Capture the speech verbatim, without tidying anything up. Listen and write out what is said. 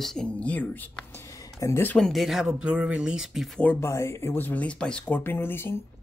In years. And this one did have a Blu-ray release before by, it was released by Scorpion Releasing.